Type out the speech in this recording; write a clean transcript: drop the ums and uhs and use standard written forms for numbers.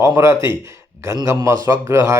Somarathi Gangamma ಸ್ವಗೃಹ.